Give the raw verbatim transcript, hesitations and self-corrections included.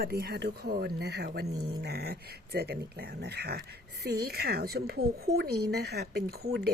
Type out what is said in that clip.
วัสดีค่ะทุกคนนะคะ วันนี้นะ เจอกันอีกแล้วนะคะ สีขาวชมพูคู่นี้นะคะ เป็นคู่เด็ด